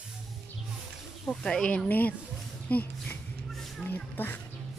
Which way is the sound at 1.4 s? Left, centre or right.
Centre.